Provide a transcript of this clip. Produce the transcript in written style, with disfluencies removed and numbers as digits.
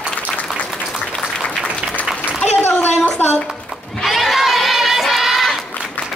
ありがとうございました。